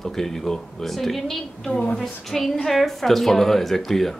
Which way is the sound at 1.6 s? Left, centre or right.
Left.